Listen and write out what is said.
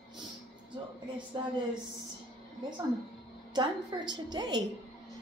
So I guess I'm done for today.